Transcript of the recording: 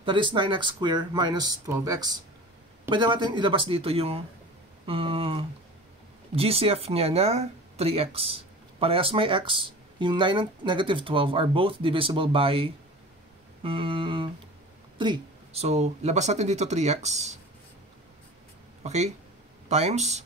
That is 9x squared minus 12x. Pwede natin ilabas dito yung GCF niya na 3x. Parehas may x, yung 9 and negative 12 are both divisible by 3. So, labas natin dito 3x. Okay? Times.